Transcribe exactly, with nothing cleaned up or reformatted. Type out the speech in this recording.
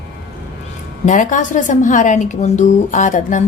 నరకాసుర సంహారానికి ముందు, ఆ తదనంతరం.